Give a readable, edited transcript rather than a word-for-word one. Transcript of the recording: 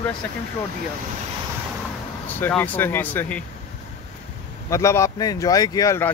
पूरा second floor दिया हुआ। सही सही सही। मतलब आपने एंजॉय किया।